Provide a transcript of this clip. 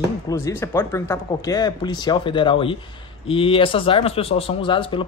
Inclusive, você pode perguntar para qualquer policial federal aí. E essas armas, pessoal, são usadas pela